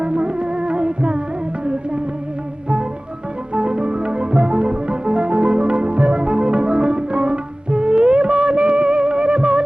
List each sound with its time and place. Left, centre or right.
0.0 s music: right
3.5 s music: right